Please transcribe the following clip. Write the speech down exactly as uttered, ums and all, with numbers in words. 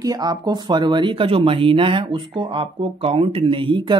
कि आपको फरवरी का जो महीना है उसको आपको काउंट नहीं कर।